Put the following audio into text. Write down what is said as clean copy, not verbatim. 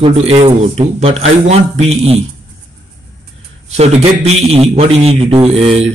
Equal to A over 2, but I want BE. So to get BE, what you need to do is